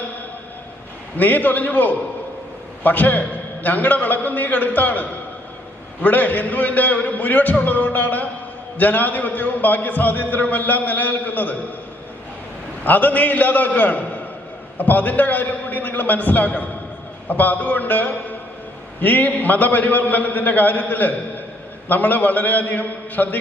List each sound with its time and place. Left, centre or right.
1.2 s a man's voice: left
12.8 s a man's voice: left